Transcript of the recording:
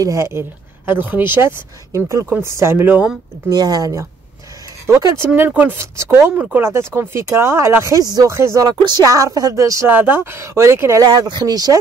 هائل. هاد الخنيشات يمكن لكم تستعملوهم، الدنيا هانيه. وكنتمنى نكون فدتكم ونكون عطيتكم فكرة على خيزو. خيزو راه كلشي عارف هاد الشلاضه، ولكن على هاد الخنيشات.